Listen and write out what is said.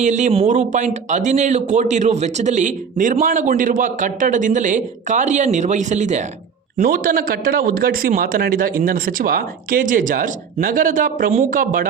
3.17 ಕೋಟಿ ರು ವೆಚ್ಚದಲ್ಲಿ ನಿರ್ಮಾಣಗೊಂಡಿರುವ ಕಟ್ಟಡದಿಂದಲೇ ಕಾರ್ಯನಿರ್ವಹಿಸಲಿದೆ. ನೂತನ ಕಟ್ಟಡ ಉದ್ಘಾಟಿಸಿ ಮಾತನಾಡಿದ ಇಂಧನ ಸಚಿವ ಕೆಜೆ ಜಾರ್ಜ್, ನಗರದ ಪ್ರಮುಖ ಬಡ.